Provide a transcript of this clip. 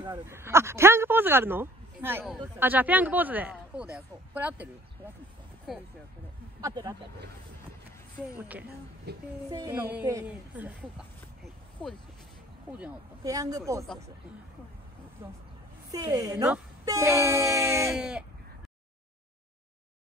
あ、ペヤングポーズがあるの？はい。あ、じゃあペヤングポーズで。こうだよ、こう。これ合ってる？これ合ってる？こう。合ってる合ってる。オッケー。せーの、ペー。こうか。こうですよ。こうじゃなかった。ペヤングポーズです。せーの、ペー。